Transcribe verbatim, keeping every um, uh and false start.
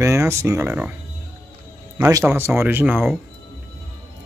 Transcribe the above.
Bem assim, galera, ó. Na instalação original.